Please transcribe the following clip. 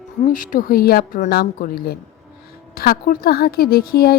ভূমিষ্ঠ হইয়া প্রণাম করিলেন। ঠাকুর তাহাকে দেখিয়াই